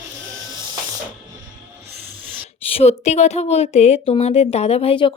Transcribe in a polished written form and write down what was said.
সত্যি কথা বলতে তোমাদের দাদাভাই যখন